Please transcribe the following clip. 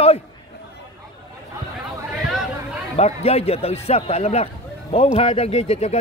Bắt dây giờ tự sát tại Lâm Lạc. 4-2 đang ghi cho.